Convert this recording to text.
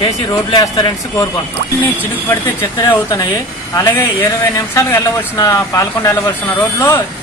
చేసి రోడ్లు వేస్తారని కోరుకుంటున్నాం. చినుకు పడితే చిత్తరే అవుతున్నాయి. అలాగే 20 నిమిషాలు వెళ్ళవలసిన పాలకొండ వెళ్ళవలసిన రోడ్లో